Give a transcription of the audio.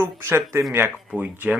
Przed tym, jak pójdziemy.